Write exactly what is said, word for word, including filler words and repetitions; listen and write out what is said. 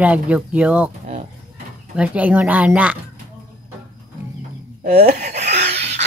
Joke-joke. Oh. Basta ingon ana. Eh.